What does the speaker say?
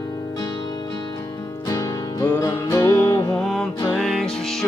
But I know one thing's for sure.